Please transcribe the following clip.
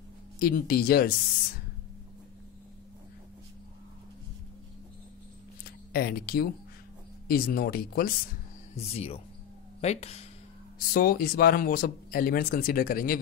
Integers and q is not equals 0, right? So इस बार हम वो सब एलिमेंट्स कंसीडर करेंगे।